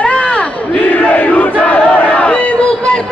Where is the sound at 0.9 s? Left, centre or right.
Left.